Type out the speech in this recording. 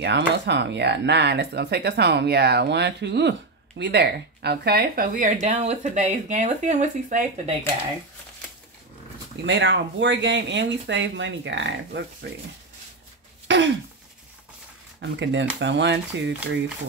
Yeah, almost home. Yeah, 9. That's gonna take us home. Yeah, 1, 2. We there. Okay, so we are done with today's game. Let's see how much we saved today, guys. We made our own board game and we saved money, guys. Let's see. I'm condensing some. 1, 2, 3, 4.